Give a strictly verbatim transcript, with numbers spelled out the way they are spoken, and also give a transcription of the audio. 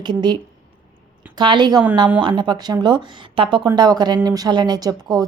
దొరికింది, ఖాళీగా ఉన్నాము అన్న పక్షంలో తప్పకుండా ఒక రెండు నిమిషాలనే చెప్పుకోవచ్చు.